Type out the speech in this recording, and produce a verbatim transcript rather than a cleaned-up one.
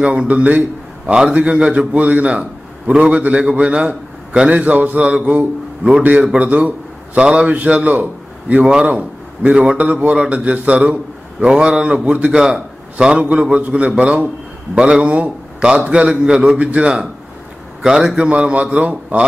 ఉంటుంది. ఆర్థికంగా చెప్పుకోదగిన పురోగతి లేకపోయినా కనీస అవసరాలకు లోటు ఏర్పడదు. చాలా విషయాల్లో ఈ వారం మీరు ఒంటరి పోరాటం చేస్తారు. వ్యవహారాలను పూర్తిగా సానుకూలపరుచుకునే బలం బలగము తాత్కాలికంగా లోపించిన కార్యక్రమాలు మాత్రం.